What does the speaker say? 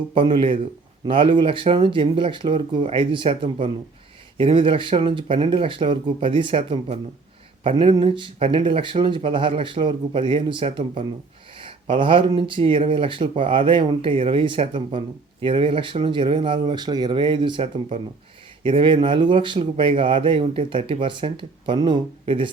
పన్ను లేదు. 4 లక్షల నుంచి 8 లక్షల వరకు 5% పన్ను. 8 లక్షల నుంచి 12 లక్షల వరకు 10% పన్ను. 12 లక్షల నుంచి 16 లక్షల వరకు 15% పన్ను. 16 నుంచి 20 లక్షల ఆదాయం ఉంటే 20% పన్ను. 20 లక్షల నుంచి 24 లక్షలకు 25% పన్ను. 24 లక్షలకు పైగా ఆదాయం ఉంటే 30% పన్ను విధిస్తారు.